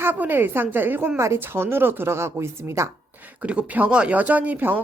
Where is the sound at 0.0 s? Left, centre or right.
Right.